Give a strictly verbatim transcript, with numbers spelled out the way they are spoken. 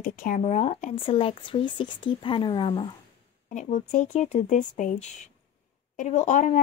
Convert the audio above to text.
A camera and select three sixty panorama, and it will take you to this page. It will automatically